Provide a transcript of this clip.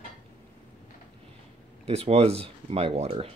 This was my water.